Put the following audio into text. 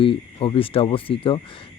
অফিসটা অবস্থিত।